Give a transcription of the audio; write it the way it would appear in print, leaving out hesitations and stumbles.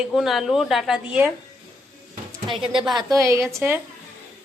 বেগুন আলু ডাটা দিয়ে, আর এখানে ভাতও হয়ে গেছে।